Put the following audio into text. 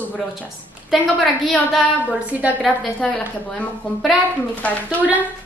Brochas. Tengo por aquí otra bolsita craft de estas de las que podemos comprar, mi factura.